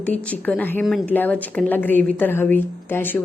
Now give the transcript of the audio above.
ती चिकन आहे म्हटल्यावर चिकनला ग्रेव्ही तर हवी, त्याशिवाय.